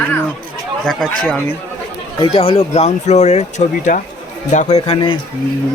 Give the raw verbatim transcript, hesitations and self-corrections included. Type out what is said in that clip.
এগুলো দেখাচ্ছি আমি। এইটা হলো গ্রাউন্ড ফ্লোরের ছবিটা। দেখো এখানে।